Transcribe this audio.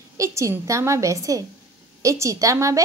એ ચિંતામાં બેસે, એ ચિતામાં.